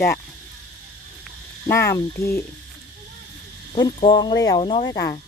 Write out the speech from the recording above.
จะน้ำที่เพิ่นกรองแล้วเนาะค่ะ